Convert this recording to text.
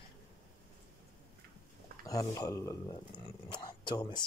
ها التغمس.